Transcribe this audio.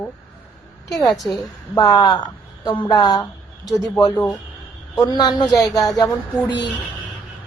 ঠিক আছে, বা তোমরা যদি বলো অন্যান্য জায়গা যেমন পুরী।